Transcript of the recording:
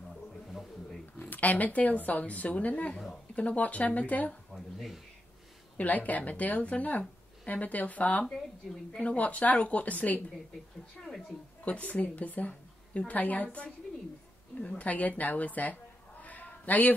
Emmerdale's on soon, isn't it? You're going to watch Emmerdale? You like Emmerdale, don't you? Emmerdale Farm. Gonna watch that or go to sleep? Go to sleep, is it? You tired? You tired now, is it? Now you've